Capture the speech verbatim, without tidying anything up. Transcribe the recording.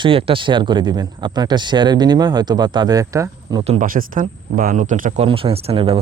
একটা শেয়ার করে দিবেন। আপনার একটা শেয়ারের বিনিময় হয়তো বা তাদের একটা নতুন বাসস্থান বা নতুন একটা কর্মসংস্থানের ব্যবস্থা।